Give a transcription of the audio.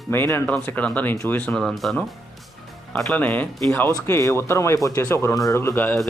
Main entrance ఇక్కడంతా నేను చూపిస్తున్నదంతాను. అట్లనే ఈ హౌస్కి ఉత్తరం వైపు వచ్చేసి ఒక 2 అడుగులు.